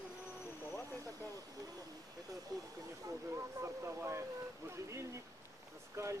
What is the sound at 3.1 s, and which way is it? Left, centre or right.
Speech, right.